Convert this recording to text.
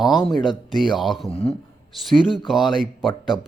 ஆமிடத்தே ஆகும் சிறு காலைப்பட்ட.